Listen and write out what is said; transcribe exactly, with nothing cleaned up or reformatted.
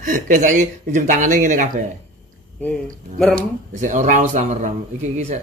Kayak saiki pinjem tangane ngene kabeh. Hmm. Merem. Wis ora usah merem. Iki iki sik.